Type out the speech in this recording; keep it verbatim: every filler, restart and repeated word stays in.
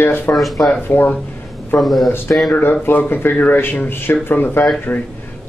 Gas furnace platform from the standard upflow configuration shipped from the factory.